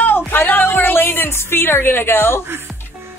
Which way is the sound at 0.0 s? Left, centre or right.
Left.